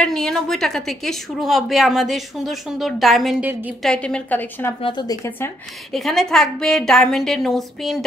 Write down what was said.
99 টাকা থেকে শুরু হবে আমাদের সুন্দর সুন্দর ডায়মন্ডের গিফট আইটেমের কালেকশন। আপনারা তো দেখেছেন, এখানে থাকবে ডায়মন্ডের নোজপিন,